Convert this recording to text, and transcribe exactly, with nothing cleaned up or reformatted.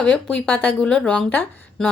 পুঁই পাতাগুলোর রঙটা।